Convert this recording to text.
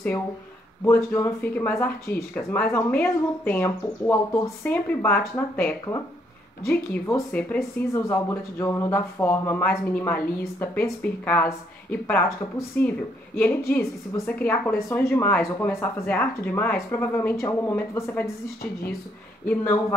Seu bullet journal fique mais artísticas, mas ao mesmo tempo o autor sempre bate na tecla de que você precisa usar o bullet journal da forma mais minimalista, perspicaz e prática possível. E ele diz que se você criar coleções demais ou começar a fazer arte demais, provavelmente em algum momento você vai desistir disso e não vai.